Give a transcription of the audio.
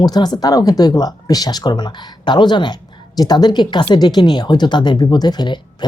সমর্থন আছে, তারাও কিন্তু এগুলো বিশ্বাস করবে না। তারাও জানে যে তাদেরকে কাছে ডেকে নিয়ে হয়তো তাদের বিপদে ফেলে।